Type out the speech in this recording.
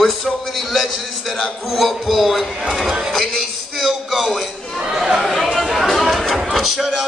With so many legends that I grew up on, and they still going. Shout out.